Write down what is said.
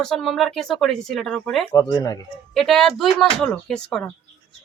ধর্ষণ মামলার কেসও করেছি ছেলেটার উপরে। কতদিন আগে? এটা 2 মাস হলো কেস করা।